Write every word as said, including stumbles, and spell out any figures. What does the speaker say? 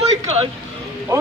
My gosh.